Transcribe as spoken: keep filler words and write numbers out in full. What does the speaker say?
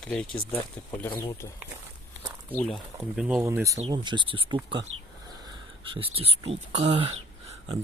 Клейки здерти, полірнути. Пуля, комбінований салон, шестиступка. Шестиступка.